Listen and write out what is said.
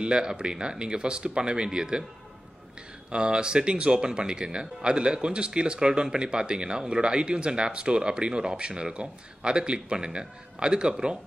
இல்லை அப்படின்னா நீங்கள் ஃபஸ்ட்டு பண்ண வேண்டியது செட்டிங்ஸ் ஓப்பன் பண்ணிக்கோங்க. அதில் கொஞ்சம் கீழே ஸ்க்ரோல் டவுன் பண்ணி பார்த்தீங்கன்னா உங்களோட iTunes and half store அப்படின்னு ஒரு ஆப்ஷன் இருக்கும். அதை கிளிக் பண்ணுங்கள். அதுக்கப்புறம்